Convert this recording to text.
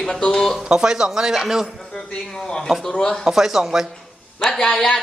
ประตู เอาไฟส่องกันเลยอันนึง ประตูตีงู ประตูรั้ว เอาไฟส่องไป นัดยายา